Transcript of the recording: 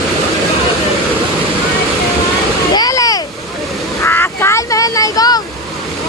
Dele. Ah, cálmese, Naigón.